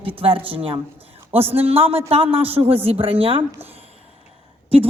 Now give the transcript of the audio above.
Підтвердження. Основна мета нашого зібрання.